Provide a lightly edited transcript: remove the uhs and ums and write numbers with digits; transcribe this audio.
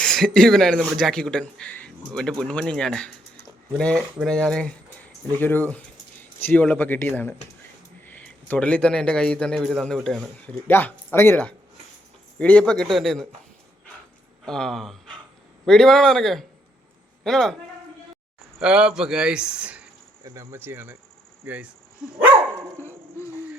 ഇവനാണ് നമ്മുടെ ജാക്കിക്കുട്ടൻ. എന്റെ പൊന്നുമൊന്നെ ഞാൻ ഇവനെ എനിക്കൊരു ഇച്ചിരി ഉള്ളപ്പോൾ കിട്ടിയതാണ്. തുടലിൽ തന്നെ എന്റെ കയ്യിൽ തന്നെ ഇവർ തന്നു വിട്ടതാണ്. ഡാ അടങ്ങിരടാ, ഇടിയപ്പം കിട്ടും എന്റെ ഇന്ന്. ആ വീടി വേണോ നിനക്ക്? എന്നാടാ? അപ്പോൾ ഗൈസ്, എന്റെ അമ്മച്ചിയാണ് ഗൈസ്.